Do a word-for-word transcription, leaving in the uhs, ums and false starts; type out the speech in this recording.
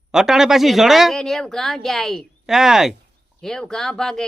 અટાણે પાછી જડે? ભાગે ને એવું કાં જાય? એ એવું કાં ભાગે?